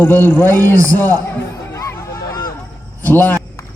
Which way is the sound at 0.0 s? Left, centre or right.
Left.